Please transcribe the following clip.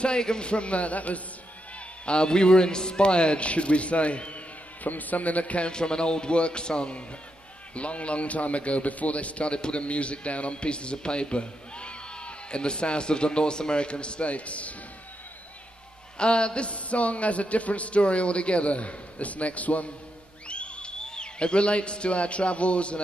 Taken from that, that was, we were inspired, should we say, from something that came from an old work song long, long time ago, before they started putting music down on pieces of paper in the south of the North American states. This song has a different story altogether, this next one. It relates to our travels and